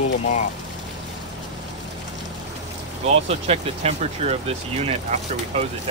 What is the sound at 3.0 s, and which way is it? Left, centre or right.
Speech, right.